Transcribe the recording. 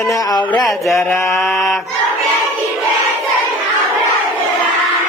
आवरा जरा.